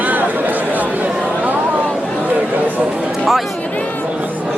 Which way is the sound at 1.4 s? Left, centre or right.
Right.